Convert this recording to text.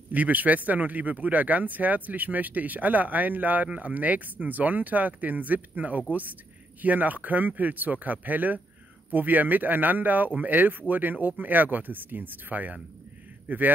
Liebe Schwestern und liebe Brüder, ganz herzlich möchte ich alle einladen, am nächsten Sonntag, den 7. August, hier nach Kömpel zur Kapelle, wo wir miteinander um 11 Uhr den Open-Air-Gottesdienst feiern. Wir werden